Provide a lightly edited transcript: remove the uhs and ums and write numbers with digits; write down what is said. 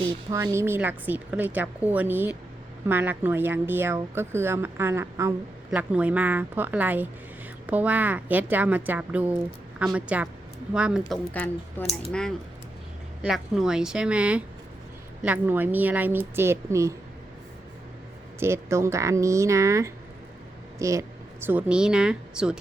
10เพราะอันนี้มีหลัก10ก็เลยจับคู่อันนี้มาหลักหน่วยอย่างเดียว ก็คือเอาหลักหน่วยมา เพราะอะไร เพราะว่าแอดจะเอามาจับดู เอามาจับว่ามันตรงกันตัวไหนมั่ง หลักหน่วยใช่ไหม หลักหน่วยมีอะไรมี7นี่7ตรงกับอันนี้นะ7สูตรนี้นะ สูตร